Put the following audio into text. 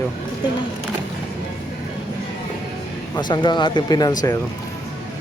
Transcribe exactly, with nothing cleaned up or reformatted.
Ito lang. Mas hanggang ating financer.